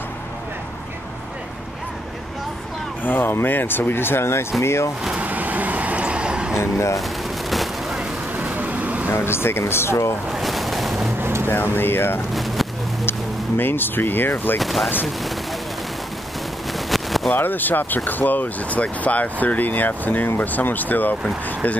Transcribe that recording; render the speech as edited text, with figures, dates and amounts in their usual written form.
Oh man, so we just had a nice meal, and now we're just taking a stroll down the main street here of Lake Placid. A lot of the shops are closed. It's like 5:30 in the afternoon, but some are still open. There's